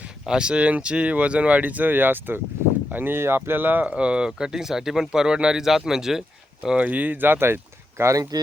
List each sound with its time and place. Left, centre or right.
0.3 s speech: centre
6.7 s speech: right
8.1 s speech: right